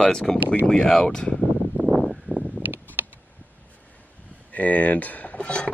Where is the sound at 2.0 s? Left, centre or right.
Centre.